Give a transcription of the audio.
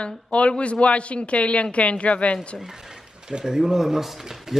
Always watching Kaylee and Kendra Adventure. Le pedí uno de más.